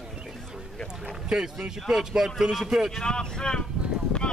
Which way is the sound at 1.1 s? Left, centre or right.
Right.